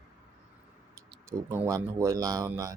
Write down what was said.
ถูกรางวัลหวยลาวนะ